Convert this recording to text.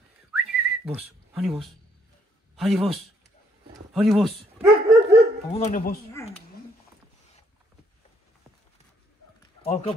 Boz. Hani boz? Hani boz? Hani boz? Ha bunlar ne boz? Arka.